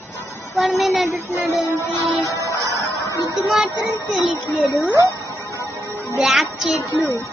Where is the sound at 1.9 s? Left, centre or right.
Left.